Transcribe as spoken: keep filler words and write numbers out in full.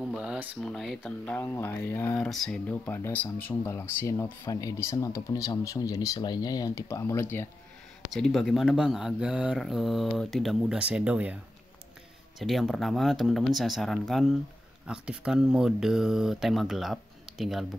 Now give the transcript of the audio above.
Membahas mengenai tentang layar shadow pada Samsung Galaxy Note Fan Edition ataupun Samsung jenis lainnya yang tipe AMOLED ya. Jadi bagaimana bang agar eh, tidak mudah shadow ya? Jadi yang pertama teman-teman saya sarankan aktifkan mode tema gelap, tinggal buka.